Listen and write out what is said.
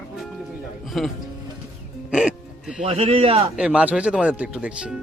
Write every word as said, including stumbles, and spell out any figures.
পয়সা দিয়ে যা। এই মাছ হয়েছে তোমাদের তো একটু দেখছি।